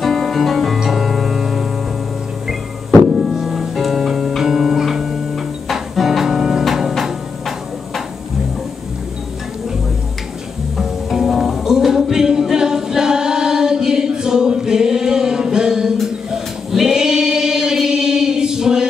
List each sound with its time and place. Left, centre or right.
0.0 s music: centre
3.1 s music: centre
10.8 s music: centre
16.3 s choir: centre